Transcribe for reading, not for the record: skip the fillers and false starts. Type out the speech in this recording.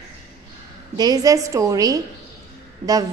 There is a story, The